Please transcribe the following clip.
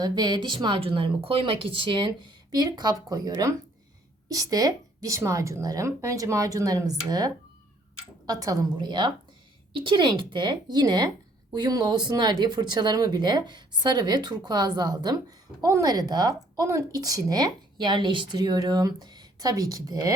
Ve diş macunlarımı koymak için bir kap koyuyorum. İşte diş macunlarım. Önce macunlarımızı atalım buraya. İki renkte yine uyumlu olsunlar diye fırçalarımı bile sarı ve turkuaz aldım. Onları da onun içine yerleştiriyorum. Tabii ki de.